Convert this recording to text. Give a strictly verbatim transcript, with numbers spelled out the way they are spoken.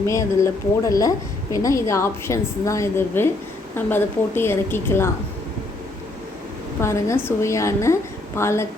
அதில் போடலை, ஏன்னா இது ஆப்ஷன்ஸ் தான். இதுவே நம்ம அதை போட்டு இறக்கிக்கலாம். பாருங்கள், சுவையான பாலக்.